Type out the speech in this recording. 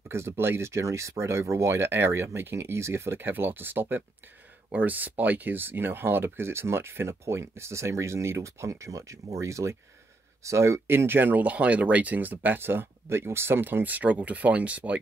because the blade is generally spread over a wider area, making it easier for the Kevlar to stop it. Whereas spike is, you know, harder because it's a much thinner point. It's the same reason needles puncture much more easily. So in general, the higher the ratings, the better, but you'll sometimes struggle to find spike.